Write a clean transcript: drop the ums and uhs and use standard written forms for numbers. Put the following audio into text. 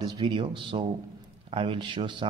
This video, so I will show some.